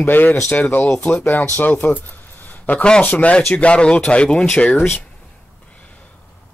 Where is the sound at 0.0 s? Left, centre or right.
Left; by 4.7 s centre.